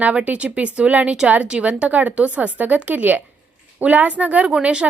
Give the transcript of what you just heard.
बनावटीची पिस्तूल आणि 4 जिवंत काडतूस हस्तगत केली आहे. उल्हासनगर गुन्हे.